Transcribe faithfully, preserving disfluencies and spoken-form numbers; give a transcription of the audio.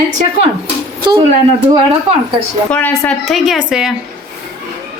છે કોણ? ચૂલાનો ધુવાડો કોણ કરશે? પોણા સાત થઈ ગયા છે.